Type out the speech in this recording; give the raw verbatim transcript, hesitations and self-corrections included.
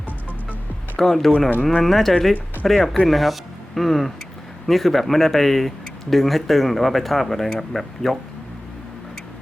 ก็ดูหน่อยมันน่าจะเรียบขึ้นนะครับ อืม นี่คือแบบไม่ได้ไปดึงให้ตึงหรือว่าไปทาบอะไรครับ แบบยก